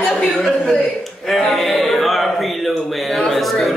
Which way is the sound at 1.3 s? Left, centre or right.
Centre.